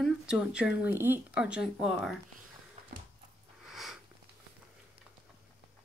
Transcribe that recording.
Don't generally eat or drink water.